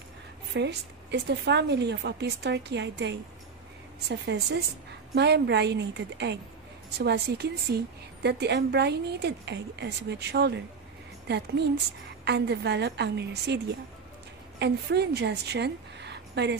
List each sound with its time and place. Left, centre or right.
0.6 s a woman's voice: right
4.3 s a woman's voice: right